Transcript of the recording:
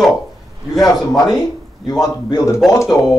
So you have some money, you want to build a bot or